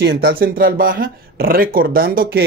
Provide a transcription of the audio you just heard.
Occidental Central Baja, recordando que